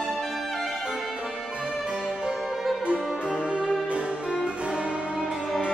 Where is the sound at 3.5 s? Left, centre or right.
Right.